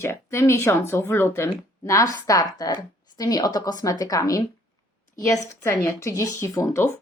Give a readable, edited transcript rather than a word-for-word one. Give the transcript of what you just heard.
W tym miesiącu, w lutym, nasz starter z tymi oto kosmetykami jest w cenie 30 funtów.